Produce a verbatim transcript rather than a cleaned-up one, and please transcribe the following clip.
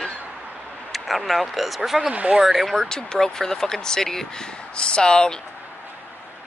I don't know, because we're fucking bored and we're too broke for the fucking city. So.